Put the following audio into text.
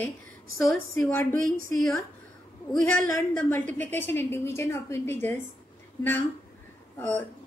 So see what doing here. We have learned the multiplication and division of integers. Now